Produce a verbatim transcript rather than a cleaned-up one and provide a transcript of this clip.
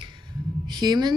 Humans.